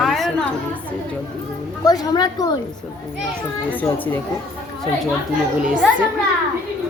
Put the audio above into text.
সব চলে এসছে জল তুলবে বলে। কই সম্রাট কই? সব বউরা সব বসে আছে দেখো, সব জল তুলে বলে এসছে।